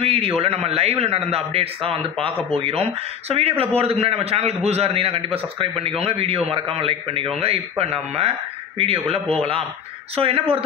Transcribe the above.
வீடியோவில் நம்ம லைவ்ல நடந்த அப்டேட்ஸ் தான் வந்து பார்க்க போகிறோம். ஸோ வீடியோக்குள்ளே போகிறதுக்கு முன்னாடி நம்ம சேனலுக்கு புதுசாக இருந்தீங்கன்னா கண்டிப்பாக சப்ஸ்கிரைப் பண்ணிக்கோங்க, வீடியோ மறக்காமல் லைக் பண்ணிக்கோங்க. இப்போ நம்ம வீடியோக்குள்ளே போகலாம். ஸோ என்ன பொறுத்த